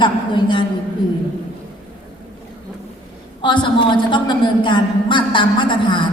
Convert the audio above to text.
กับหน่วยงานอื่นๆ อสมจะต้องดำเนินการมาตามมาตรฐาน